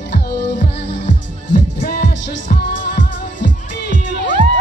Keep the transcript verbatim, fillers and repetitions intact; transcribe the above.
Over. The pressure's on, you feel it.